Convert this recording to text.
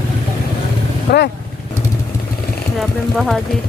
Pre! Grabe yung baha dito.